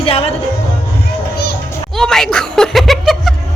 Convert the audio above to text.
જવા દે. ઓ my God.